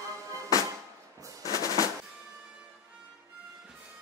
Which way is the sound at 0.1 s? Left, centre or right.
Right.